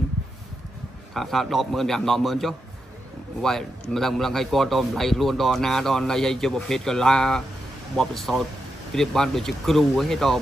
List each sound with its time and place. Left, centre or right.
1.1 s a man's voice: centre
3.9 s a man's voice: centre